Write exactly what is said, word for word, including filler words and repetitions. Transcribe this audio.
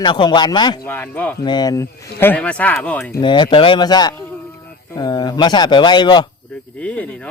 เอาของหวานมา ของหวานบ่ แมน ไปมาซ่าบ่นี่ แหน่ไปไว้มาซะเออมาซะไปไว้บ่ บ่ได้กี่ดีนี่เนาะ.